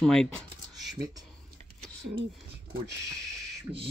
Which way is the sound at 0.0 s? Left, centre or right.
Centre.